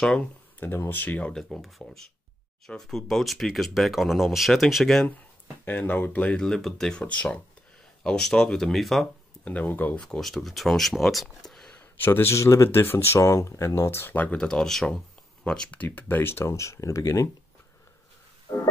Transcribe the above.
Song, and then we'll see how that one performs. So I've put both speakers back on the normal settings again, and now we play a little bit different song. I will start with the Mifa, and then we'll go of course to the Tronsmart. So this is a little bit different song and not like with that other song, much deep bass tones in the beginning.